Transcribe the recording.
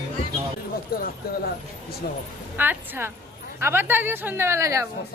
ভক্ত, রাত্রেবেলা কৃষ্ণ ভক্ত। আচ্ছা, আবার তো আজকে সন্ধ্যাবেলা যাবো।